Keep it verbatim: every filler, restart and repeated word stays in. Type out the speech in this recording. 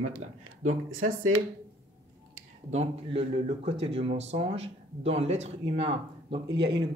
Donc ça, c'est donc le, le, le côté du mensonge dans l'être humain. Donc il y a une.